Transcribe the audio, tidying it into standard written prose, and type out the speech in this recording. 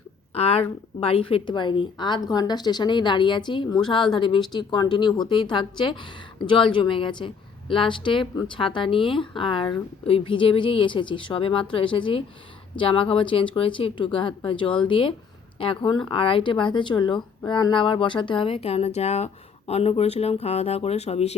আর বাড়ি ফিরতে পারিনি। আধ ঘন্টা স্টেশনেই দাঁড়িয়ে আছি, মুষলধারে বৃষ্টি কন্টিনিউ হতেই থাকছে, জল জমে গেছে। লাস্টে ছাতা নিয়ে আর ওই ভিজে ভিজেই এসেছি, সবে মাত্র এসেছি, জামা কাপড় চেঞ্জ করেছি, একটু গা হাত পা জল দিয়ে। এখন 2:30 বাজতে চললো, রান্না আবার বসাতে হবে, কেননা যা অন্ন করেছিলাম খাওয়া দাওয়া করে সবই।